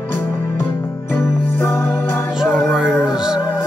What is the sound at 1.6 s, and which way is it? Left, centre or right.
Music, left.